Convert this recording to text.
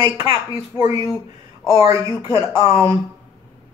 Make copies for you, or you could.